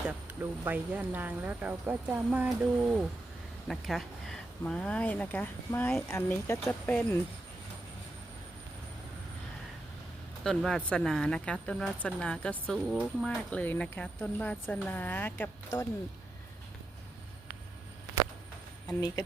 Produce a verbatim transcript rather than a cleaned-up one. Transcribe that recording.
จับดูใบย่านางแล้วเราก็จะมาดู นะคะ ไม้นะคะ ไม้อันนี้ก็จะเป็น ต้นวาสนานะคะ ต้นวาสนาก็สูงมากเลยนะคะ ต้นวาสนากับต้น อันนี้ก็